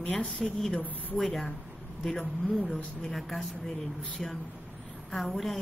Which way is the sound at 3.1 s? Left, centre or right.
Centre.